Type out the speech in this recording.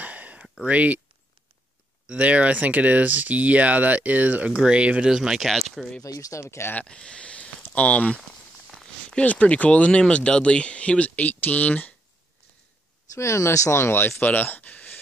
Right there, I think it is. Yeah, that is a grave. It is my cat's grave. I used to have a cat. He was pretty cool. His name was Dudley. He was 18. So we had a nice long life, but.